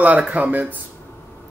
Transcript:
A lot of comments.